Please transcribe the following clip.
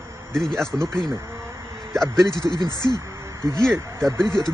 Didn't even ask for no payment. The ability to even see, to hear, the ability to